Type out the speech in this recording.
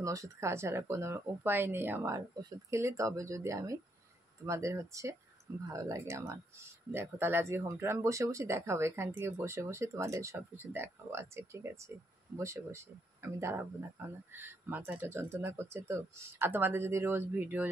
ওষুধ খাওয়া ছাড়া কোনো উপায় নেই আমার। ওষুধ খেলে তবে যদি আমি তোমাদের হচ্ছে ভালো লাগে আমার। দেখো তাহলে আজকে হোম ট্যুর আমি বসে বসে দেখাবো, এখান থেকে বসে বসে তোমাদের সব কিছু দেখাবো আজকে, ঠিক আছে? বসে বসে, আমি দাঁড়াবো না, কারণ মাথাটা যন্ত্রণা করছে তো। আর তোমাদের যদি রোজ ভিডিও।